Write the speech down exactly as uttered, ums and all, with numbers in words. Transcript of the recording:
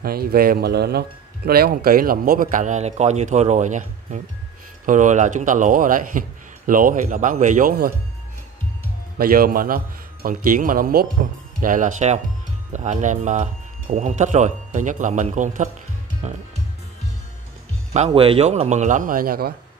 Đấy, về mà nó nó đéo không kỹ là mốt cái cạnh này là coi như thôi rồi nha. Thôi rồi là chúng ta lỗ rồi đấy. Lỗ thì là bán về vốn thôi. Bây giờ mà nó vận chuyển mà nó mốt vậy là sao, là anh em cũng không thích rồi. Thứ nhất là mình cũng không thích. Bán về vốn là mừng lắm rồi nha các bác.